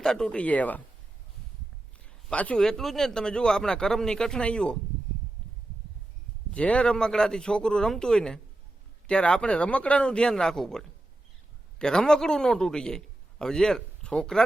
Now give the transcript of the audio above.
તૂટી જાય એવા. પાછું એટલું જ ને, તમે જુઓ આપણા કર્મની કઠણાઈઓ, જે રમકડાથી છોકરું રમતું હોય ને ત્યારે આપણે રમકડાનું ધ્યાન રાખવું પડે કે રમકડું ન તૂટી જાય. હવે જે છોકરા